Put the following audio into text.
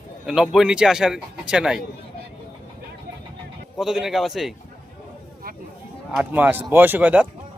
90 নিচে আসার ইচ্ছা নাই। কতদিনের গাব আছে? 8 মাস। বয়সে কয় দাঁত?